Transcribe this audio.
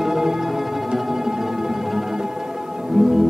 (no speech)